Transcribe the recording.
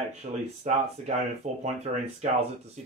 Actually starts the game at 4.3 and scales it to